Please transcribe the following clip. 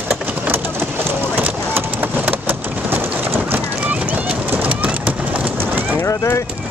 You ready?